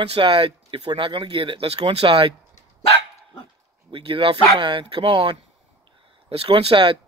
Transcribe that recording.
Inside if we're not going to get it. Let's go inside. We get it off your mind. Come on. Let's go inside.